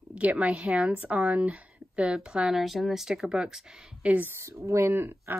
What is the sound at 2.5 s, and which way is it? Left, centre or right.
Speech, centre.